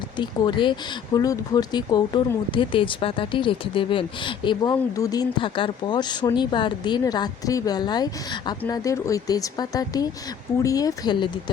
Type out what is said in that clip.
ভর্তি করে হলুদ ভর্তি কৌটোর মধ্যে তেজপাতাটি রেখে দেবেন এবং দুদিন থাকার পর শনিবার দিন রাত্রিবেলায় আপনাদের ওই তেজপাতাটি পুড়িয়ে ফেলে দিতে।